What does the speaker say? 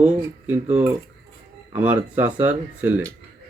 কিন্তু আমার চাচার ছেলে।